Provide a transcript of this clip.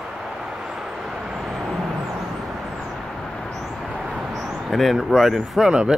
And then right in front of it,